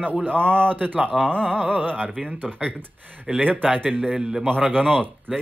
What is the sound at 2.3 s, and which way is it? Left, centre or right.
Speech, right.